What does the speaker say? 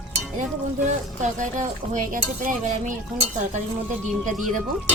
দেখো বন্ধুরা, তরকারিটা হয়ে গেছে প্রায়। এবার আমি এখন তরকারির মধ্যে ডিমটা দিয়ে দেবো।